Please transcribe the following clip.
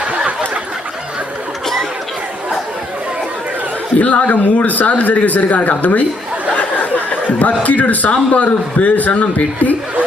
ఇలాగ 3 సార్లు జరిగేసరికి ఆయనకు అర్థమై బక్కిటుడు సాంబారు బేసన్నం పెట్టి.